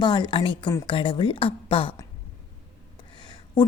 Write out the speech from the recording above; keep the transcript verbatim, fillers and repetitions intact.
அணைக்கும் கடவுள் அப்பா.